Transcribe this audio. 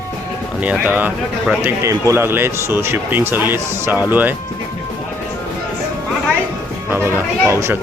आणि आता प्रत्येक टेम्पो लागले, सो शिफ्टिंग सगळी चालू आहे. हा बघा, पाहू शकता.